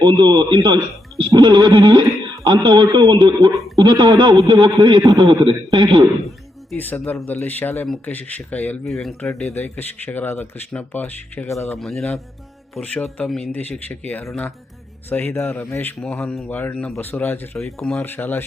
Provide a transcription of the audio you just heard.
ಒಂದು ಇಂಥ ಸ್ಕೂಲಲ್ಲಿ ಓದಿದೀವಿ ಅಂತ ಒಟ್ಟು ಒಂದು ಉನ್ನತವಾದ ಉದ್ಯೋಗ ಹೋಗ್ತದೆ, ಎತ್ತರಕ್ಕೆ ಹೋಗ್ತದೆ. Thank you. ಈ ಸಂದರ್ಭದಲ್ಲಿ ಶಾಲೆಯ ಮುಖ್ಯ ಶಿಕ್ಷಕ ಎಲ್.ವಿ. ವೆಂಕಟರೆಡ್ಡಿ, ದೈಹಿಕ ಶಿಕ್ಷಕರಾದ ಕೃಷ್ಣಪ್ಪ, ಶಿಕ್ಷಕರಾದ ಮಂಜುನಾಥ್, ಪುರುಷೋತ್ತಮ್, ಹಿಂದಿ ಶಿಕ್ಷಕಿ ಅರುಣಾ, ಸಹಿದಾ, ರಮೇಶ್, ಮೋಹನ್, ವಾರ್ಡ್ನ ಬಸವರಾಜ್, ರವಿಕುಮಾರ್, ಶಾಲಾ.